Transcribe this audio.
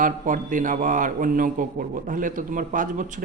পরদিন আবার অন্য অঙ্ক করব, তাহলে তো তোমার 5 বছর।